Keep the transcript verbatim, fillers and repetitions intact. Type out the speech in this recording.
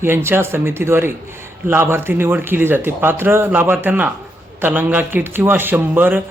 यांच्या समितीद्वारे लाभार्थी निवड केली जाते. पात्र लाभार्थ्यांना तलंगा किट किंवा शंभर.